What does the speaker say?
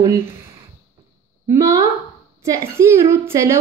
ما تأثير التلوث؟